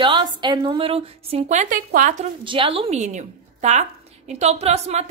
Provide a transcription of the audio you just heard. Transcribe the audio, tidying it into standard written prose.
É número 54 de alumínio, tá? Então, o próximo